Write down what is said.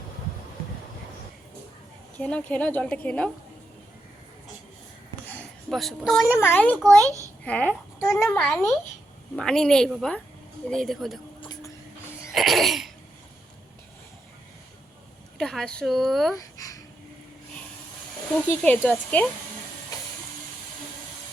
খেয়ে নাও, খেয়ে নাও, জলটা খেয়ে নাও। বসো বসো। তোমার মানি কই? হ্যাঁ। তোমার মানি? মানি নেই বাবা। এই দেখো দেখো, একটু হাসো। তুমি কি খেয়েছো আজকে?